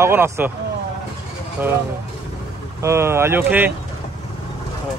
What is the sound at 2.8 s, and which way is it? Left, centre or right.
Speech, centre.